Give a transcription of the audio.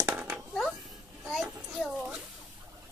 No? Thank you.